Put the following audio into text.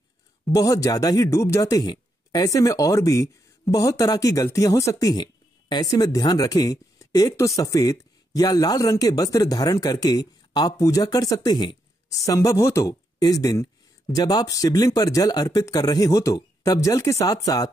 बहुत ज्यादा ही डूब जाते हैं। ऐसे में और भी बहुत तरह की गलतियां हो सकती हैं। ऐसे में ध्यान रखें, एक तो सफेद या लाल रंग के वस्त्र धारण करके आप पूजा कर सकते हैं। संभव हो तो इस दिन जब आप शिवलिंग पर जल अर्पित कर रहे हो तो तब जल के साथ साथ।